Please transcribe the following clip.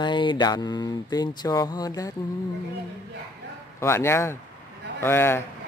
Ai đặt tên cho đất các bạn nhá. Thôi.